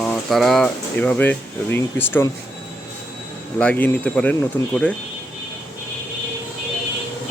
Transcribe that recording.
তারা এভাবে ring piston লাগিয়ে নিতে পারেন নতুন করে।